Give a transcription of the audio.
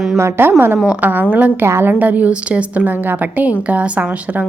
అన్నమాట. మనము ఆంగ్లం క్యాలెండర్ యూజ్ చేస్తున్నాం కాబట్టి ఇంకా సంవత్సరం.